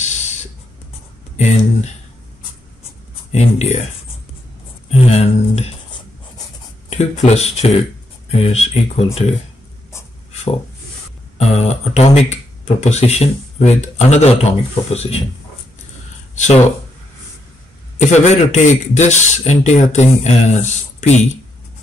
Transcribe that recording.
In India, and 2 plus 2 is equal to 4. Atomic proposition with another atomic proposition. So if I were to take this entire thing as P,